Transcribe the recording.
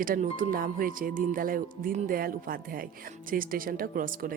যেটা নতুন নাম হয়েছে দীনদয়াল উপাধ্যায়, সেই স্টেশনটা ক্রস করে।